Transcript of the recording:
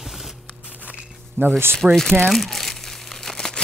Another spray can.